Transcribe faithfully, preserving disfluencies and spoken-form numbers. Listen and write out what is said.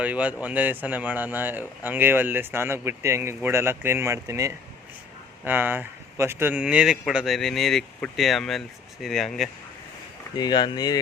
ಇವತ್ತು ಒಂದೇ ದಿವಸನೇ ಮಾಡೋಣ. ಹಂಗೆ ಅಲ್ಲಿ ಸ್ನಾನಕ್ಕೆ ಬಿಟ್ಟು ಹಂಗೆ ಗೂಡೆಲ್ಲ ಕ್ಲೀನ್ ಮಾಡ್ತೀನಿ. ಫಸ್ಟು ನೀರಿಗೆ ಬಿಡೋದು ಇರಿ, ನೀರಿಗೆ ಬಿಟ್ಟು ಆಮೇಲೆ ಸರಿ ಹಂಗೆ ಈಗ ನೀರು.